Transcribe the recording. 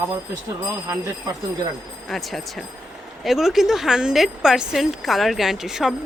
আবার পেস্টের রং 100% গ্যারান্টি। আচ্ছা আচ্ছা, এগুলো কিন্তু 100% কালার গ্যারান্টি। সব।